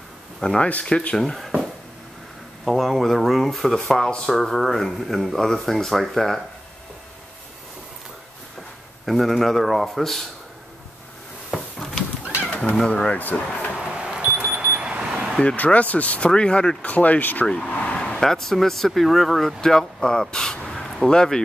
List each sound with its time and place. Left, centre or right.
0.4 s speech: centre
9.0 s speech: centre
11.5 s a sound: centre
12.4 s pigeon: left
12.8 s speech: centre
13.7 s a sound: centre
14.3 s alarm clock: right
14.8 s alarm clock: centre
15.4 s speech: left
17.5 s speech: centre